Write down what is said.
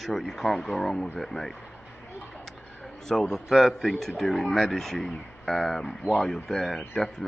You can't go wrong with it, mate. So the third thing to do in Medellin, while you're there, definitely.